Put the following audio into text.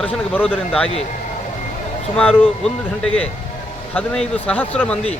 ದರ್ಶನಕ್ಕೆ ಬರೋದರಿಂದಾಗಿ ಸುಮಾರು ಒಂದು ಗಂಟೆಗೆ 15,000 ಮಂದಿ.